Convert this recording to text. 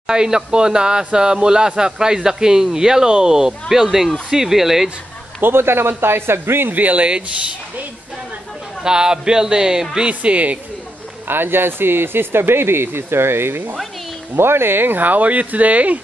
Ay nako, mula sa Christ the King Yellow Building C Village. Pupunta naman tayo sa Green Village. Sa building B6. Andyan si Sister Baby. Sister Baby. Morning. Morning. How are you today?